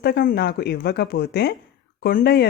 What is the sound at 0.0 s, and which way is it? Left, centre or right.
Speech, left.